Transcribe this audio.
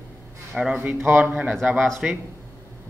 Python hay là JavaScript.